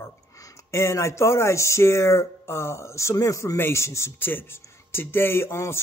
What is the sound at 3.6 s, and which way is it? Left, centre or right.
Speech, left.